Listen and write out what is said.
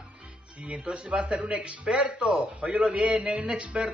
Sí, entonces va a estar un experto, óyelo bien, un experto.